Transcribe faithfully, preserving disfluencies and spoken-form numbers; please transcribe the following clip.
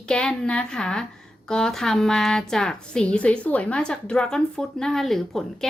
แกนนะคะ ก็ทำมาจากสีสวยๆ มาจาก Dragon Fruit นะคะ หรือผลแก้ว